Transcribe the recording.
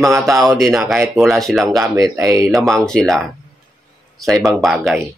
Mga tao din na kahit wala silang gamit ay lamang sila sa ibang bagay.